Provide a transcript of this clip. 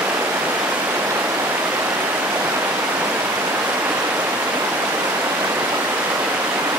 (no speech)